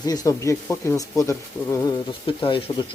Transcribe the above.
Звісно, об'єкт, поки господар розпитає, що до чого.